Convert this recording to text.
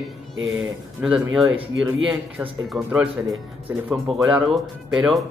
No terminó de decidir bien, quizás el control se le fue un poco largo, pero.